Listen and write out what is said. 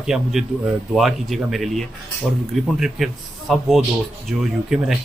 कि आप मुझे दुआ कीजिएगा मेरे लिए और grip on trip के सब वो दोस्त जो यूके में रह।